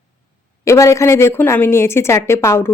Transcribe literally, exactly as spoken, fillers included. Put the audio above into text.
এবার এখানে দেখুন, আমি নিয়েছি চারটে পাউরুটি।